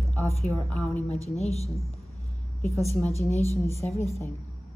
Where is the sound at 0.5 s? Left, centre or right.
Centre.